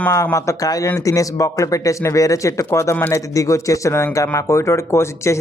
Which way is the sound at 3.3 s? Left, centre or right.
Left.